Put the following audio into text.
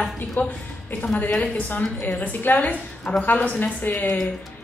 Plástico, estos materiales que son reciclables, arrojarlos en ese